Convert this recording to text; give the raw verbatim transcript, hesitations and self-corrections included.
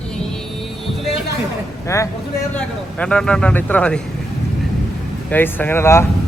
ഏ, വേണ്ട വേണ്ട വേണ്ട വേണ്ട, ഇത്ര മതി ഗൈസ്. അങ്ങനെ ദാ.